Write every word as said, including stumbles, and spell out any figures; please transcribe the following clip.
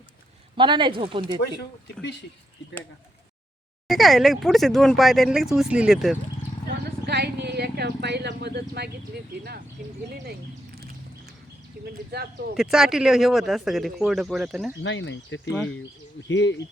मला नाही झोपून देत ती. ते काय लगे पुढचे दोन पाय त्यांनी लगेच उचलिले तर. माणूस गायने एका बाईला मदत मागितली होती ना, तिने दिली नाही. ती म्हणजे जातो. ते चाटीले हे होत असतं का, ते कोरडं पडत ना? नाही नाही, ते ते हे.